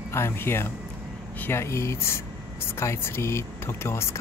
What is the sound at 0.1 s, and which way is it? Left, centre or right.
Speech, left.